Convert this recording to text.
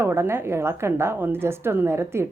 ഉടനെ ഇളക്കണ്ട, ഒന്ന് ജസ്റ്റ് ഒന്ന് നിരത്തി.